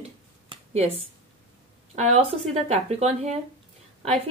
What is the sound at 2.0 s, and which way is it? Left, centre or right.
A woman's voice, right.